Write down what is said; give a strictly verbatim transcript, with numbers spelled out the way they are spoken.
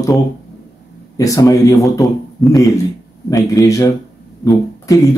Votou, essa maioria votou nele, na igreja do querido.